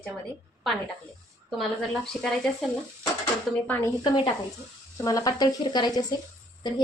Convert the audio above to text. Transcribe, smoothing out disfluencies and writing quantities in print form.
त्याच्यामध्ये पाणी टाकले. तुम्हाला जर लापशी करायची असेल ना, तर तुम्ही पाणी हे कमी टाकायचं. तुम्हाला पातळ खीर करायची असेल तर हे.